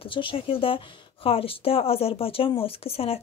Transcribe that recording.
Yaradıcı şəkildə xaricdə Azərbaycan musiqi sənətinin.